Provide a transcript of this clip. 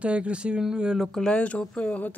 है, aggressive localised होता।